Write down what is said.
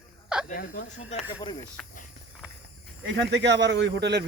দেখেন কত সুন্দর একটা পরিবেশ। এখান থেকে আবার ওই হোটেলের।